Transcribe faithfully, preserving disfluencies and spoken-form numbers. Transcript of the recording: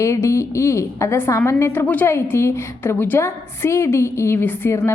D E ಅದ ಸಾಮಾನ್ಯ ತ್ರಿಭುಜ ಐತಿ. ತ್ರಿಭುಜ C D E ವಿಸ್ತೀರ್ಣ.